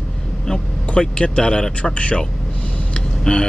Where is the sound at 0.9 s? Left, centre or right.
Left.